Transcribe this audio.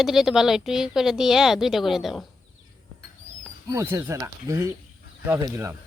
দিলে তো ভালো, একটু করে দিয়ে দুইটা করে দাও। মুছেছে না দেখি, টপে দিলাম।